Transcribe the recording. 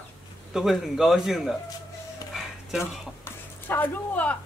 都会很高兴的。真好。小猪。